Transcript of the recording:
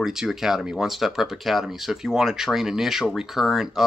42 Academy, One Step Prep Academy. So if you want to train initial, recurrent,